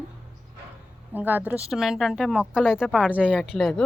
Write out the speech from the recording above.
ఇంకా అదృష్టం ఏంటంటే మొక్కలు అయితే పాడు చేయట్లేదు.